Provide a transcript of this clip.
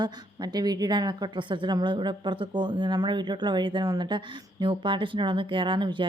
മറ്റേ വീട്ടിലിടാനൊക്കെ ഡ്രസ്സ് എടുത്ത് നമ്മൾ ഇവിടെ അപ്പുറത്ത് നമ്മുടെ വീട്ടിലോട്ടുള്ള വഴി തന്നെ വന്നിട്ട് ന്യൂ പാർട്ടീഷന്റെ അവിടെ ഒന്ന് കയറാമെന്ന് വിചാരിച്ചു.